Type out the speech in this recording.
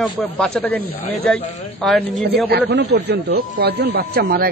বাচ্চাটাকে নিয়ে যাই আর নিয়ে বলে এখনো পর্যন্ত কজন বাচ্চা মারা?